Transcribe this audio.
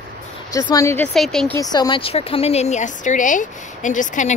Just wanted to say thank you so much for coming in yesterday and just kind of